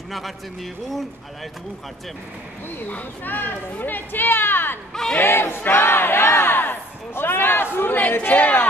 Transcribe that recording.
Jartzen digun, ala ez dugun jartzen. Osasun etxean! Euskaraz! Osasun etxean!